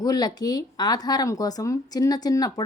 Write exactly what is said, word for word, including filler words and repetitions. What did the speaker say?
తెగుళ్ళకి ఆధారం కోసం చిన్న చిన్న.